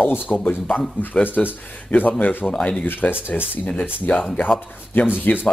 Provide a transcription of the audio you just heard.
Rauskommt bei diesem Bankenstresstest. Jetzt hatten wir ja schon einige Stresstests in den letzten Jahren gehabt. Die haben sich jedes Mal